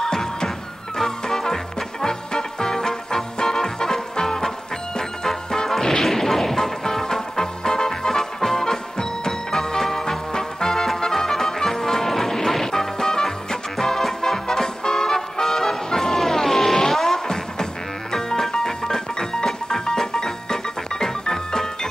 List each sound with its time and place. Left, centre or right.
0.0 s music: centre